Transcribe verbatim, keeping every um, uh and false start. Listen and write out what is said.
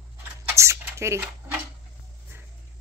Katie.